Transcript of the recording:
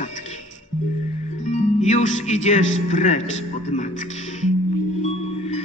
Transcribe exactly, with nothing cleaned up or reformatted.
Już idziesz precz od matki.